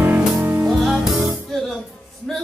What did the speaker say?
Well, I looked at a Smith.